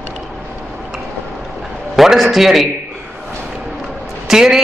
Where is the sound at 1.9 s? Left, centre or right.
Centre.